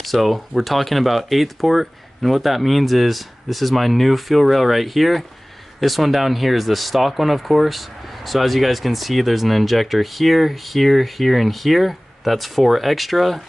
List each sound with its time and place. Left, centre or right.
0.0 s speech: centre